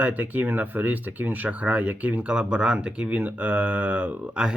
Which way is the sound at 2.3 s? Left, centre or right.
Right.